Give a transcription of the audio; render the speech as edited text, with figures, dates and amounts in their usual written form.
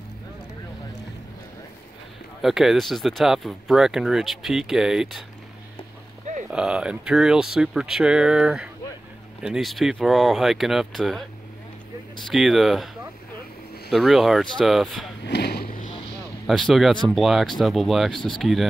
Okay, this is the top of Breckenridge Peak 8. Imperial Superchair, and these people are all hiking up to ski the real hard stuff. I've still got some blacks, double blacks to ski down.